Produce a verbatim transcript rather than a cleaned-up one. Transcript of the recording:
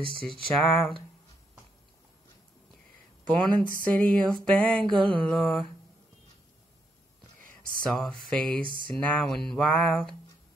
Just a child, born in the city of Bangalore. Saw a face and I went wild.